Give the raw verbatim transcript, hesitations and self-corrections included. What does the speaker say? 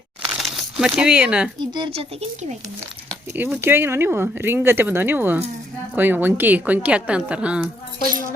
ಮತ್ತೆ ಇವು ಏನ? ಇದ್ರ ಜೊತೆಗಿನ ಕಿವ್ಯಾಗಿಂದ. ಇವು ಕಿವ್ಯಾಗಿನವ ನೀವು ರಿಂಗ್ ಗತೆ ಬಂದವ ನೀವು. ಕೊಯ್ ಒಂಕಿ ಕೊಂಕಿ ಹಾಕ್ತಾ ಅಂತಾರ. ಹಾಂ.